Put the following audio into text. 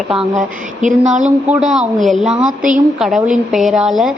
இருக்காங்க. இருந்தாலும் கூட அவங்க எல்லாத்தையும் கடவுளின் பெயரால்.